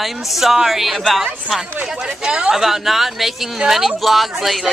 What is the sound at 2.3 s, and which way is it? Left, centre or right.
Speech, right.